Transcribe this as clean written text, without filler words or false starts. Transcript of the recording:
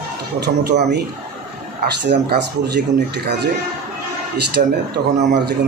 তো প্রথমত আমি আসছিলাম কাঁচপুর যে কোনো একটি কাজে স্ট্যান্ডে, তখন আমার যে কোনো।